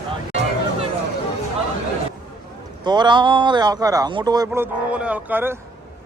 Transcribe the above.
തോരാതെ ആൾക്കാരാ. അങ്ങോട്ട് പോയപ്പോൾ ഇതുപോലെ ആൾക്കാർ.